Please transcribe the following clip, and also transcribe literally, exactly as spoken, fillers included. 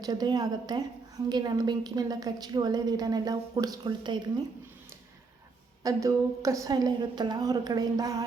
ಹಚ್ಚೋದೇ ಆಗುತ್ತೆ. ಹಾಗೆ ನಾನು ಬೆಂಕಿನೆಲ್ಲ ಕಚ್ಚಿ ಒಲೆ ದೀಡನೆಲ್ಲ ಕೂಡಿಸ್ಕೊಳ್ತಾ ಇದ್ದೀನಿ. ಅದು ಕಸ ಎಲ್ಲ ಇರುತ್ತಲ್ಲ ಹೊರಗಡೆಯಿಂದ.